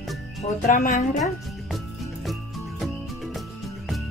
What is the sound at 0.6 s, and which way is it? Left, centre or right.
Speech, left.